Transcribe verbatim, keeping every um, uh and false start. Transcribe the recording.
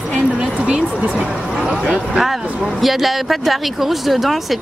And red beans, this one. Ah, il y a de la pâte de haricots rouges dedans, c'est.